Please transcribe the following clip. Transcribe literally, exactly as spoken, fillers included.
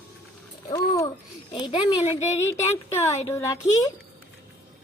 ও, এইটা মিলিটারি ট্যাঙ্কটা, এটা রাখি।